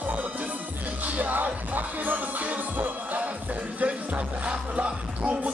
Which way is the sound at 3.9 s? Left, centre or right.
Right.